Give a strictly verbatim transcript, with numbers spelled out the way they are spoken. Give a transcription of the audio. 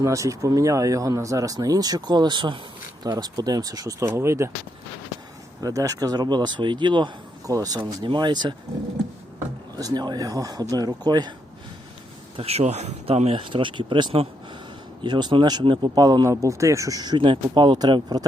Значить, поміняю його на зараз на інше колесо. Зараз подивимося, що з того вийде. Ведешка зробила своє діло, колесо знімається. Зняв його одною рукою. Так що там я трошки приснув. І основне, щоб не попало на болти, якщо чуть-чуть не попало, треба протерти.